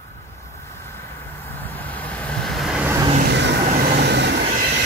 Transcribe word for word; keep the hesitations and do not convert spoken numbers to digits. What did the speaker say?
(no speech)